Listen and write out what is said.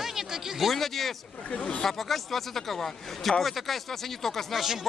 Будем надеяться. А пока ситуация такова. Тем более такая ситуация не только с нашим.